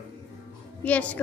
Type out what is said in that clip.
Yes.